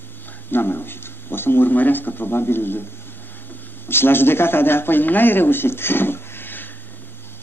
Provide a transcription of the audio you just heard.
N-am reușit. O să mă urmărească probabil și la judecata de apoi. N-ai reușit.